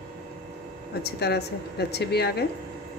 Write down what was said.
अच्छी तरह से लच्छे भी आ गए।